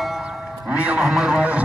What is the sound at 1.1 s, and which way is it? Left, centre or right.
Speech, centre.